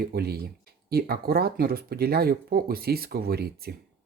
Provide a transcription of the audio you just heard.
олії. І акуратно розподіляю по усій сковорідці.